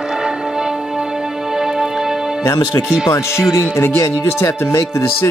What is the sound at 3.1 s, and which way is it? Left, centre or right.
Speech, left.